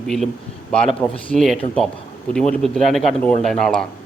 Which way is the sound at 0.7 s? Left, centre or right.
Centre.